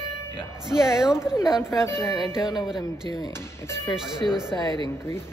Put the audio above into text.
Yeah. See, I opened a nonprofit and I don't know what I'm doing. It's for suicide and grief.